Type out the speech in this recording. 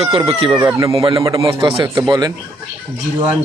করবো কিভাবে? আপনার মোবাইল নাম্বারটা মস্ত আছে তো বলেন। 01।